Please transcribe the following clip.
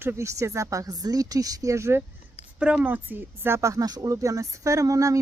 Oczywiście zapach z liczi świeży. W promocji zapach nasz ulubiony z feromonami.